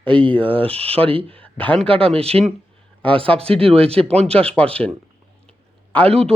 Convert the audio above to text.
ধান কাটা machine subsidy রয়েছে 50%। আলু।